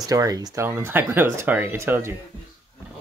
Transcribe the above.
Story. He's telling the Black Widow story. I told you.